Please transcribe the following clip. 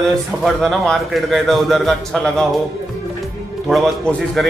सफ़र था ना मार्केट का इधर उधर का अच्छा लगा हो, थोड़ा बहुत कोशिश करें।